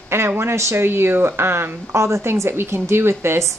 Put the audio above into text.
And I want to show you all the things that we can do with this.